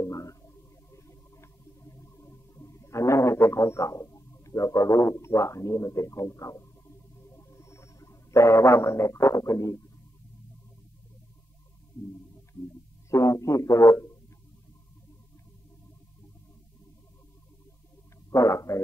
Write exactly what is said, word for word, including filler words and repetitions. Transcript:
มา อันนั้นมันเป็นของเก่า เราก็รู้ว่าอันนี้มันเป็นของเก่า แต่ว่ามันไม่เพิ่มขึ้นอีก สิ่งที่เกิด ก็หลับไป